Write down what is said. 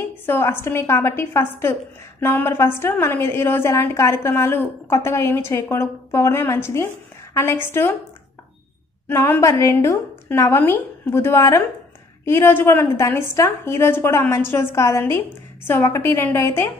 So అష్టమి కాబట్టి November 1 మనం ఈరోజు ఎలాంటి కార్యక్రమాలు కొత్తగా ఏమీ చేయకపోవడమే మంచిది. And next November 2 Navami బుధవారం. ఈరోజు కూడా మనకి ధనిష్ట, ఈరోజు కూడా మంచి రోజు కాదండి. సో 1, 2 అయితే